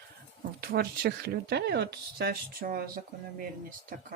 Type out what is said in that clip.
У творчих людей, от це, що закономірність така.